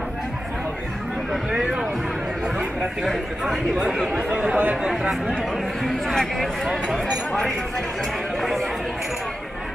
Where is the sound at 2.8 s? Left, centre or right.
Centre.